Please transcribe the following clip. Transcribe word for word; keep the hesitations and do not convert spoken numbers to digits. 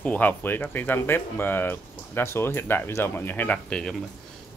Phù hợp với các cái gian bếp mà đa số hiện đại bây giờ mọi người hay đặt từ.